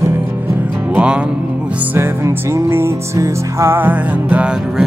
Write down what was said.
One was 70 meters high, and I'd read.